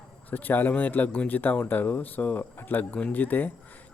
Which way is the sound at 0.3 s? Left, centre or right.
Left.